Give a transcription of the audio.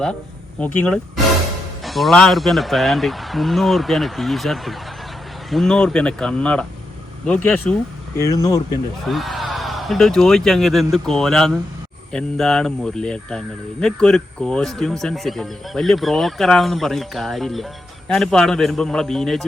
നോക്കി നിങ്ങൾ, 900 റുപ്യേന്റെ pant, 300 റുപ്യേന്റെ T shirt, 300 റുപ്യേന്റെ കണ്ണട, നോക്കിയാ ഷൂ 700 റുപ്യേന്റെ ഷൂ. എന്നിട്ട് ചോദിക്കാ ഇത് എന്ത് കോലാന്ന്. എന്താണ് മുരളിയേട്ടാങ്ങൾ, നിങ്ങൾക്കൊരു കോസ്റ്റ്യൂം സെൻസ് ഇല്ലല്ലേ? വലിയ ബ്രോക്കറാണെന്നും പറഞ്ഞിട്ട് കാര്യമില്ല. ഞാനിപ്പോൾ അവിടെ വരുമ്പോൾ നമ്മളെ ബീനേച്ചി.